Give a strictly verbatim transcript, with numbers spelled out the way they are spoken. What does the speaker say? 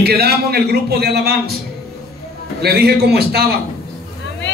Quedamos en el grupo de alabanza. Le dije cómo estaban.